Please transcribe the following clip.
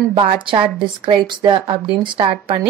Bar chart describes the அப்படின்னு start பண்ணி.